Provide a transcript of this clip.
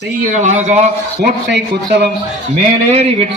செய்களாகா கோட்டை கொத்தளம் மேலேறி.